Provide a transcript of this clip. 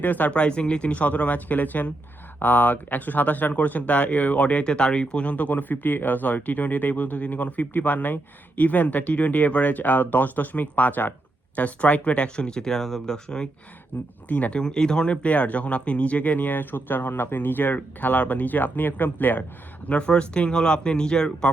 Surprisingly তিনি 17 match খেলেছেন, 127 run করেছেন। তার ওডিআইতে তার এই পর্যন্ত কোনো 50, সরি, টি20তে এই পর্যন্ত তিনি কোনো 50 পান নাই। ইভেন তার টি20 এভারেজ 10.58, তার স্ট্রাইক রেট 100 নিচে, 93.38। এবং এই ধরনের প্লেয়ার যখন আপনি নিজেকে নিয়ে সোচ্চার হন, আপনি নিজের খেলার বা নিজে আপনি একটা প্লেয়ার, আপনার ফার্স্ট থিং হলো আপনি নিজের।